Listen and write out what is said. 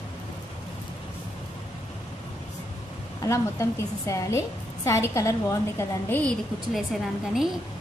అలా మొత్తం తీసేసేయాలి. శారీ కలర్ బాగుంది కదండి, ఇది కుచ్చులు వేసేదానికని.